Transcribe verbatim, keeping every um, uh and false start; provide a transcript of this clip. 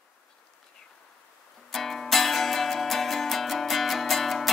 (no speech)